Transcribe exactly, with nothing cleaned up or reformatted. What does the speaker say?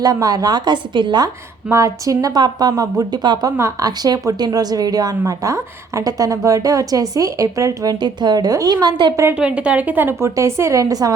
మా రాకాసి పిల్ల, మా చిన్న పాప, మా బుడ్డి పాప, మా అక్షయ పుట్టినరోజు వీడియో అనమాట. అంటే తన బర్త్డే వచ్చేసి April twenty third. ఈ month April twenty థర్డ్కి తను పుట్టేసి రెండు సంవత్సరాలు.